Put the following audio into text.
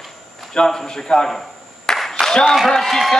John from Chicago. John from Chicago.